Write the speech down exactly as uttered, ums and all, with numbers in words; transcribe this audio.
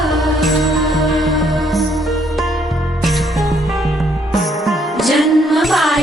जन्म.